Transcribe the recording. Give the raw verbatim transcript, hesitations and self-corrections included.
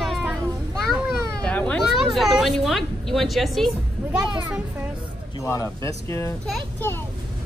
That one. That one? Is that the one you want? You want Jessie? We got this one first. Do you want a biscuit? Cake.